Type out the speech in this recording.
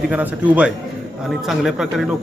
ठिकाणासाठी उभा आहे आणि चांगल्या प्रकारे लोक.